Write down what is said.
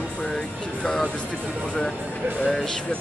Kilka dyscyplin może świetnie.